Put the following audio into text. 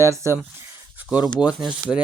Серцем скорботним.